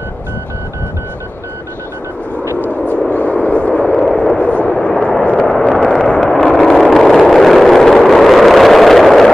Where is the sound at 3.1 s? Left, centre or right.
Centre.